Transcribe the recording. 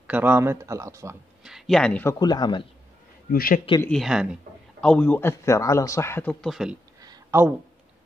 كرامة الأطفال. يعني فكل عمل يشكل إهانة أو يؤثر على صحة الطفل أو